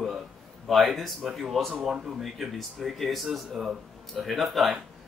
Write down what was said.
Buy this, but you also want to make your display cases ahead of time.